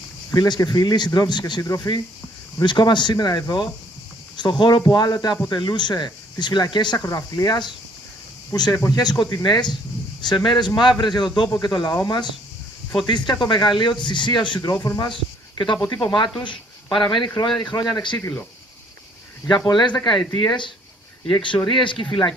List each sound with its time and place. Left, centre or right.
0.3 s speech: left
2.6 s speech: left
7.1 s speech: left
8.7 s speech: left
9.0 s speech: left
12.9 s speech: left
14.6 s speech: left
15.0 s speech: left
17.6 s speech: left
19.4 s speech: left
20.3 s speech: left
21.3 s speech: left